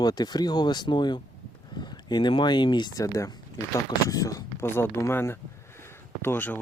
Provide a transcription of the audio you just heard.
Фріго весною і немає місця де. І також ось позаду мене теж.